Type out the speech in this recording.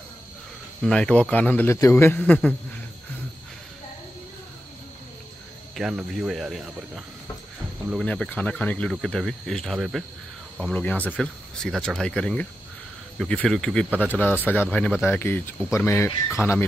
Night walk का आनंद लेते हुए। क्या व्यू है यार यहाँ पर का। हम लोग ने यहाँ पे खाना खाने के लिए रुके थे अभी इस ढाबे पे, और हम लोग यहाँ से फिर सीधा चढ़ाई करेंगे, क्योंकि पता चला, सजाद भाई ने बताया कि ऊपर में खाना मिल।